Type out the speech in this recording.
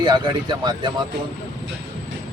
आघाडीच्या माध्यमातून.